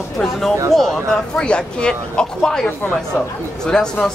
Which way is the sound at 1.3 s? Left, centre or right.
Centre.